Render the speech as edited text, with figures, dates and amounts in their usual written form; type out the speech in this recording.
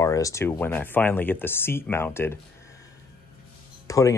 As to when I finally get the seat mounted, putting